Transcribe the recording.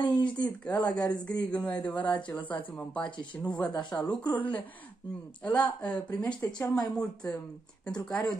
Liniștit, că ăla care scrie că nu e adevărat, ce lăsați-mă în pace și nu văd așa lucrurile, ăla primește cel mai mult, pentru că are o